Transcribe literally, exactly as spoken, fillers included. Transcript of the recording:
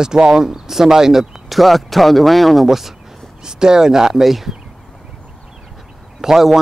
While somebody in the truck turned around and was staring at me. Probably one.